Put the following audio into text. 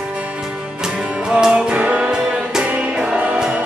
You are worthy of.